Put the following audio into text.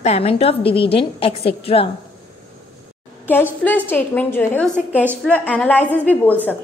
Payment of dividend etcetera. Cash flow statement जो है उसे cash flow analysis भी बोल सकते।